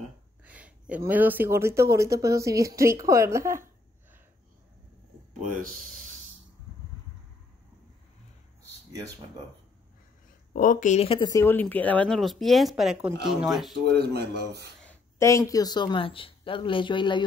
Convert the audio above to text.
Eso sí, gordito, gordito, pero eso sí bien rico, ¿verdad? Pues, yes, my love. Ok, déjate, sigo limpiando, lavando los pies para continuar. Aunque tú eres my love. Thank you so much. God bless you. I love you.